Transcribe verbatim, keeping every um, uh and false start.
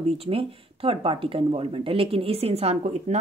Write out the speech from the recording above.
बीच में third party का involvement है। लेकिन इस इंसान को इतना।